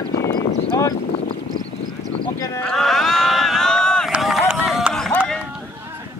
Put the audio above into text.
はい。オッケーです。